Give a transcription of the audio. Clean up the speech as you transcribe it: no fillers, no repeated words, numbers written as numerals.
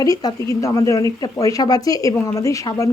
তাতে কিন্তু আমাদের অনেকটা পয়সা বাঁচে এবং আমাদের সাবান।